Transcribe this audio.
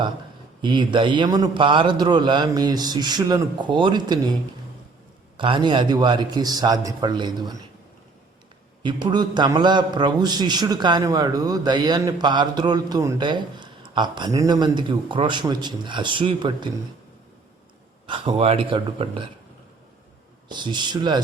ఈ దయ్యమును పారద్రోల మీ శిష్యులను కోరితిని, కానీ అది వారికి సాధ్యపడలేదు అని. ఇప్పుడు తమలా ప్రభు శిష్యుడు కానివాడు దయ్యాన్ని పారద్రోలుతూ ఉంటే ఆ 12 మందికి ఉక్రోషం వచ్చింది, అసూయ పట్టింది, వాడికి అడ్డుపడ్డారు. శిష్యుల.